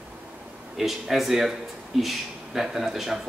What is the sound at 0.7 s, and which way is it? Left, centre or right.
A man's voice, centre.